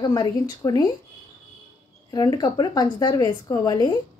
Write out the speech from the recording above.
మరిగించుకొని 2 కప్పులు పంచదార వేసుకోవాలి.